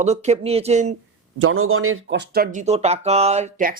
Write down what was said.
পদক্ষেপ নিয়েছেন জনগণের কষ্টার্জিত টাকায় ট্যাক্স।